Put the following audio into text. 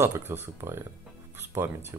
Остаток засипає з пам'яті.